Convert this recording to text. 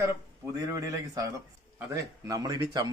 നമസ്കാരം, പുതിയൊരു വീഡിയോയിലേക്ക് സ്വാഗതം. അതെ, നമ്മളിനി.